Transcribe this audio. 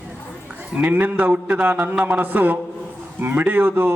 ನಿನ್ನಿಂದ ಹುಟ್ಟಿದ ನನ್ನ ಮನಸ್ಸು ಮಿಡಿಯುವುದು.